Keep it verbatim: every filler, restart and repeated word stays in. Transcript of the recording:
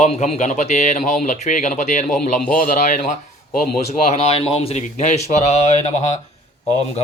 ఓం ఘం గణపతే నమః. ఓం లక్ష్మీ గణపతే నమః. ఓం లంబోదరాయ నమః. ఓం మూషికవాహనాయ నమః. ఓం శ్రీ విఘ్నేశ్వరాయ నమః. ఓం.